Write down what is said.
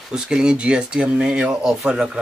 उसके लिए GST हमने ऑफर रख।